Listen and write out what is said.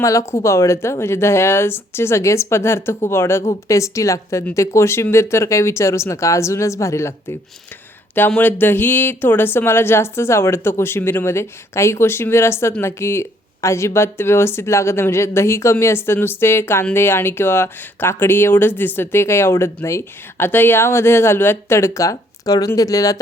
मला खूप आवडतं, म्हणजे दह्याचे सगळेच पदार्थ खूप आवडतात, खूप टेस्टी लागतात. आणि ते कोशिंबीर तर काही विचारूच नका, अजूनच भारी लागते. त्यामुळे दही थोडंसं मला जास्तच आवडतं कोशिंबीरमध्ये. काही कोशिंबीर असतात ना की अजिबात व्यवस्थित लागत नाही, म्हणजे दही कमी असतं, नुसते कांदे आणि किंवा काकडी एवढंच दिसतं, ते काही आवडत नाही. आता यामध्ये घालूयात तडका, करून घेतलेला.